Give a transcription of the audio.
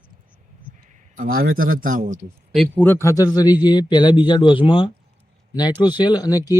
વાવેતર જ ના હોતું. એ પૂરક ખાતર તરીકે પહેલાં બીજા ડોઝમાં નાઇટ્રોસેલ અને કે.